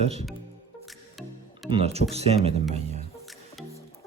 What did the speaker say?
Bunları çok sevmedim ben ya.